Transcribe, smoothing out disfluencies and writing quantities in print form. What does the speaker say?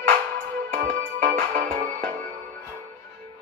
(no speech)